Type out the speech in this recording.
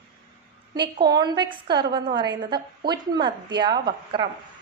ഇനി convex curve എന്ന് പറയുന്നത് ഉന്മധ്യവക്രം.